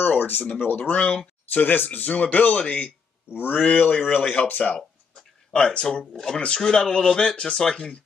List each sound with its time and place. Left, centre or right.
0.0 s speech: left
2.0 s speech: left
4.3 s speech: left
5.5 s speech: left